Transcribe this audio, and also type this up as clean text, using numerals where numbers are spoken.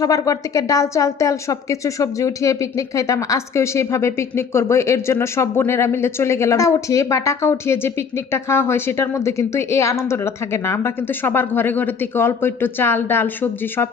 সবার ঘর থেকে ডাল, চাল, তেল সবকিছু সবজি উঠিয়ে পিকনিক খাইতাম। আজকেও সেইভাবে পিকনিক করবো। এর জন্য সব বোনেরা মিলে চলে গেলাম। টাকা উঠিয়ে বা টাকা উঠিয়ে যে পিকনিকটা খাওয়া হয় সেটার মধ্যে কিন্তু এই আনন্দটা থাকে না। আমরা কিন্তু সবার ঘরে ঘরে থেকে অল্প একটু চাল, ডাল, সবজি সব।